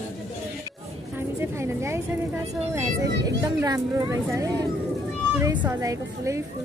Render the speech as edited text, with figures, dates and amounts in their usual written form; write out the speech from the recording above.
हामी चाहिँ फाइनली आइसकेका छौँ। यहाँ चाहिँ एकदम राम्रो रहेछ है, पुरै सजाएको फुलै फुल।